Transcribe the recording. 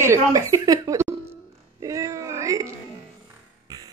Promise.